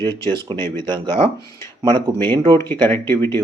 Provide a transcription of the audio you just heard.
చేసుకునే విధంగా మనకు మెయిన్ రోడ్కి కనెక్టివిటీ.